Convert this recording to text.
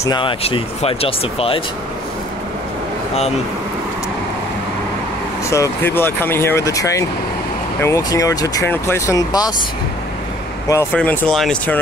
Now actually quite justified. So people are coming here with the train and walking over to a train replacement bus, while Fremantle Line is turned.